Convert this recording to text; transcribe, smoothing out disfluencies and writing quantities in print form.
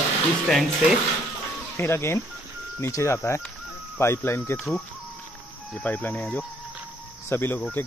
इस टैंक से फिर अगेन नीचे जाता है पाइपलाइन के थ्रू। ये पाइपलाइन है जो सभी लोगों के।